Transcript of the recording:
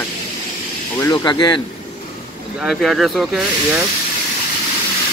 We look again. Is the IP address okay? Yes.